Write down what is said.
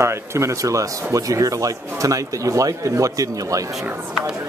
All right, 2 minutes or less. What'd you hear to like tonight that you liked, and what didn't you like? Sure.